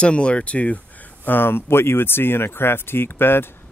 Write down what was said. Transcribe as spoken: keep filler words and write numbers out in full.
Similar to um, what you would see in a Craftique bed.